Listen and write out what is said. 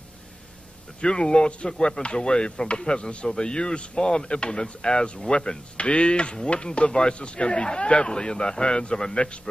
The feudal lords took weapons away from the peasants, so they used farm implements as weapons. These wooden devices can be deadly in the hands of an expert.